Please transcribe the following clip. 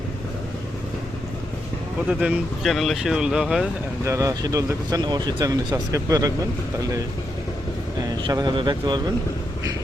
প্রতিদিন চ্যানেলে শিডিউল দেওয়া হয়, যারা শিডিউল দেখতে চান অবশ্যই চ্যানেলটি সাবস্ক্রাইব করে রাখবেন, তাহলে সাথে সাথে দেখতে পারবেন।